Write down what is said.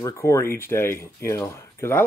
Record each day, you know, because I